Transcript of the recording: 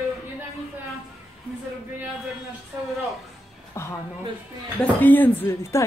Jedna minuta niezarobienia to jak nasz cały rok. Aha, no. Bez pieniędzy. Bez pieniędzy, tak.